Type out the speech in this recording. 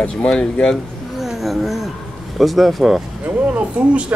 Got your money together? Yeah, man. What's that for? Man, we don't know food stamps.